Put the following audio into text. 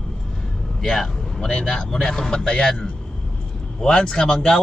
Yeah, muna atong bantayan. Once nga manggawa.